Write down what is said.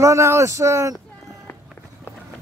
Run, Alison!